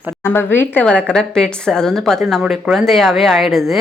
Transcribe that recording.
நம்ம வீட்டில் வளர்க்குற பெட்ஸ் அது வந்து பார்த்திங்கன்னா நம்மளுடைய குழந்தையாகவே ஆயிடுது.